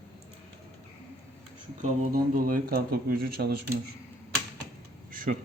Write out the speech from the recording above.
Şu kablodan dolayı kart okuyucu çalışmıyor. Şu.